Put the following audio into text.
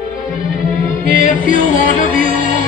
If you want a view.